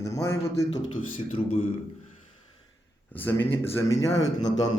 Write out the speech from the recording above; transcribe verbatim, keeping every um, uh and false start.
Немає води, тобто всі труби заміня- заміняють на дану.